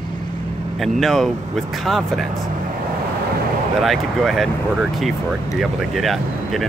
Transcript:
And know with confidence that I could go ahead and order a key for it and be able to get in.